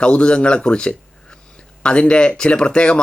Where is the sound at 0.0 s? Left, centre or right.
Centre.